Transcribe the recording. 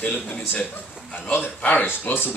They looked at me and said, another parish close to